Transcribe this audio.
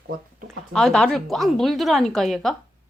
똑같은 아, 나를 꽉 물들라니까 얘가.